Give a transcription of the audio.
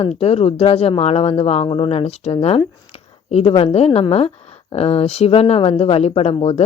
வந்துட்டு ருத்ராஜ மாலை வந்து வாங்கணும்னு நினச்சிட்டு இருந்தேன். இது வந்து நம்ம சிவனை வந்து வழிபடும் போது.